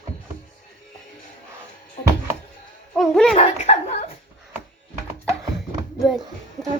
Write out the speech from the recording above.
Oğlum bu ne lan? Böyle. Tamam.